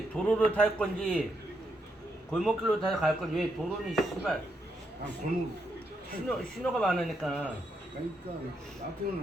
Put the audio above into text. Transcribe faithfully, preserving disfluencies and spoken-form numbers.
도로를 탈 건지 골목길로 다 갈 건지. 왜 도로는 씨발 난 골목 신호 신호가 많으니까. 그러니까 나도.